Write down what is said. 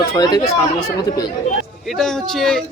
6 থেকে 7 মাসের মধ্যে পেয়ে যাবে। এটা হচ্ছে।